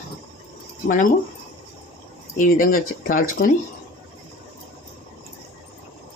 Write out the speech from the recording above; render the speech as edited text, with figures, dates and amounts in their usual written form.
మనము ఈ విధంగా తాల్చుకొని.